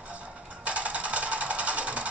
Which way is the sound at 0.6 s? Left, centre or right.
Right.